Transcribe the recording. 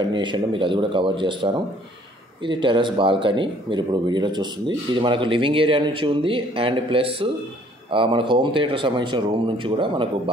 కంటిన్యూషన్లో మీకు అది కూడా కవర్ చేస్తాను. ఇది టెర్రస్ బాల్కనీ మీరు ఇప్పుడు వీడియోలో చూస్తుంది. ఇది మనకు లివింగ్ ఏరియా నుంచి ఉంది అండ్ ప్లస్ మనకు హోమ్ థియేటర్ సంబంధించిన రూమ్ నుంచి కూడా మనకు.